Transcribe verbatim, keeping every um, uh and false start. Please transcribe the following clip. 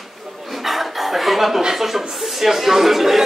Так, поднатужиться, чтобы все сидеть.